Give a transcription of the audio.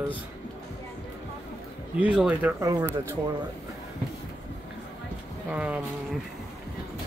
Usually they're over the toilet.